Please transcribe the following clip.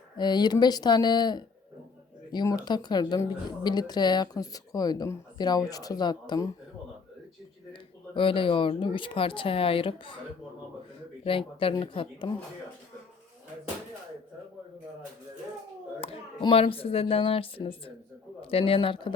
25 tane yumurta kırdım. 1 litreye yakın su koydum. Bir avuç tuz attım. Öyle yoğurdum. 3 parçaya ayırıp renklerini kattım. Umarım siz de denersiniz. Deneyen arkadaşlar.